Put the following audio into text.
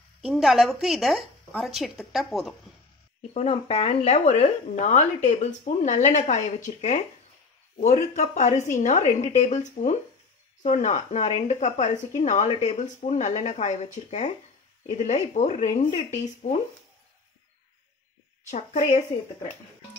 இந்த அளவுக்கு இதை அரைச்சி எடுத்துக்கிட்டால் போதும். இப்போ நான் பேனில் ஒரு 4 டேபிள் ஸ்பூன் நல்லெண்ணெய் காய வச்சுருக்கேன். ஒரு கப் அரிசினா 2 table spoon. So நான் 2 கப் அரிசிக்கு 4 டேபிள் ஸ்பூன் நல்லெண்ணெய் காய வச்சுருக்கேன். இதில் இப்போது 2 டீஸ்பூன் சர்க்கரையை சேர்த்துக்கிறேன்.